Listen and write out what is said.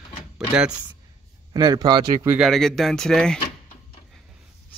But that's another project we gotta get done today.